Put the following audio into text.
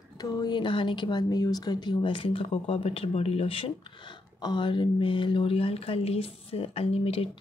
तो ये नहाने के बाद मैं यूज़ करती हूँ वैसलीन का cocoa butter body lotion और मैं लोरियल का लीस अनलिमिटेड।